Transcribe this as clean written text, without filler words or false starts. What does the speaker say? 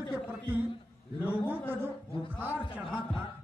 के प्रति लोगों का जो बुखार चढ़ा था।